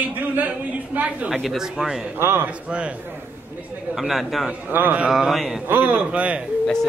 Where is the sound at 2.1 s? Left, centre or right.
Right.